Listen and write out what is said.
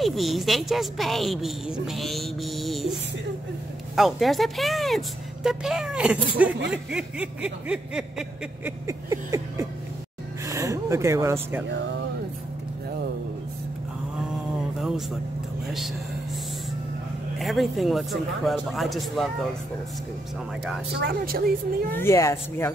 Babies. They just babies, babies. Oh, there's their parents. Their parents. Okay, what else you got? Those. Oh, those look delicious. Everything looks incredible. I just love those little scoops. Oh my gosh. Serrano chilies in New York? Yes, we have.